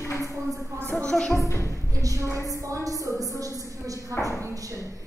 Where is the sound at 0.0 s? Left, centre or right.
Left.